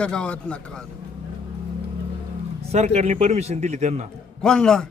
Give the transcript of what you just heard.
गावात नका आणू. सरकारने परमिशन दिली त्यांना. कोणला?